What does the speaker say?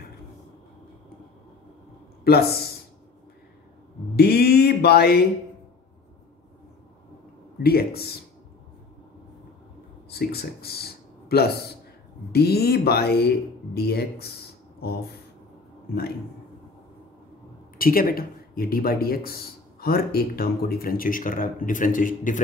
Plus d by dx 6x plus d by dx of 9। ठीक है बेटा, ये d by dx हर एक टर्म को डिफरेंशिएट कर रहा है, डिफरेंशिएट।